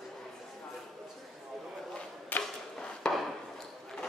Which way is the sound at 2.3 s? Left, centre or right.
Left.